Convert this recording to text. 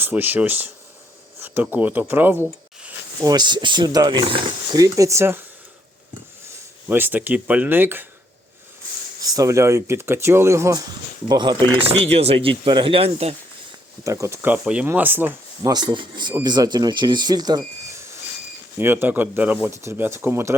Случай ось в таку от оправу. Ось сюди він кріпиться. Ось такий пальник. Вставляю під котел його. Багато є відео, зайдіть, перегляньте. Так от капає масло. Масло обов'язково через фільтр. І отак от доработать, ребята. Кому треба.